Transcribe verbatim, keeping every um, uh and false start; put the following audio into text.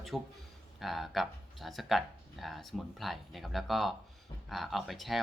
ชุบ กับสารสกัดสมุนไพรนะครับแล้วก็เอาไปแช่